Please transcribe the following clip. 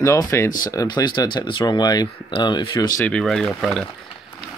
No offense, and please don't take this the wrong way if you're a CB radio operator.